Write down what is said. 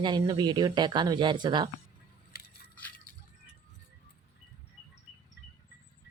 ഞാൻ ഇന്ന് വീഡിയോ ഇട്ടേക്കാമെന്ന് വിചാരിച്ചതാണ്.